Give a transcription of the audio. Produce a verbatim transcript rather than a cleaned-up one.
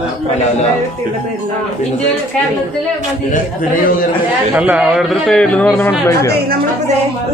അല്ല, ഓരോരുത്തരുടെ പേരിലെന്ന് പറഞ്ഞ മനസ്സിലായില്ല. അതെ, നമ്മളിപ്പോ ദേ.